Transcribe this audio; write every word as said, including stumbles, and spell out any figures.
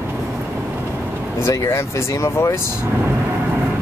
Is that your emphysema voice?